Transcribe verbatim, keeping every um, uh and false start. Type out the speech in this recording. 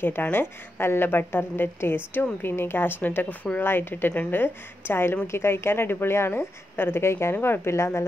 ബിസ്ക്കറ്റാണ്. നല്ല ബട്ടറിന്റെ ടേസ്റ്റും പിന്നെ കാഷ്നട്ടൊക്കെ ഫുള്ളായിട്ട് ഇട്ടിട്ടുണ്ട്. ചായയിൽ മുക്കി കഴിക്കാൻ അടിപൊളിയാണ്, വെറുതെ കഴിക്കാനും കുഴപ്പമില്ല. നല്ല.